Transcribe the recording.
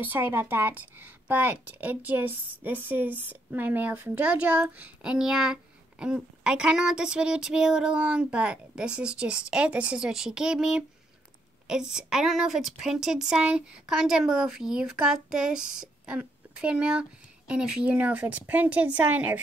Sorry about that, but it just, this is my mail from JoJo, and yeah, I kind of want this video to be a little long, but this is just it. This is what she gave me. I don't know if it's printed sign. Comment down below if you've got this fan mail, and if you know if it's printed sign or if